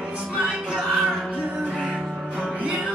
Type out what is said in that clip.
It's my garden. You.